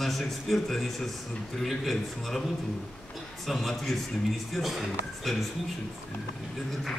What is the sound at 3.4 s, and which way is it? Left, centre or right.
A man's voice, centre.